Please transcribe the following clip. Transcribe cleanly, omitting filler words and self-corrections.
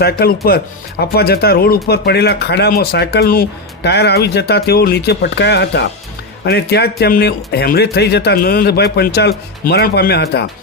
Cycle ઉપર આપવા જતા રોડ ઉપર પડેલા ખાડામાં સાયકલનું ટાયર આવી જતા તેઓ નીચે પટકાયા હતા અને ત્યાં જ તેમને હેમરેજ થઈ જતા નરેન્દ્રભાઈ પંચાલ મરણ પામ્યા હતા.